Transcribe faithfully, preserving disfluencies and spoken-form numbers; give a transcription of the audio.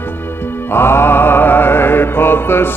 I put the